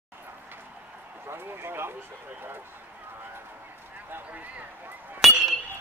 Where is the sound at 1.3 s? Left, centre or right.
Right.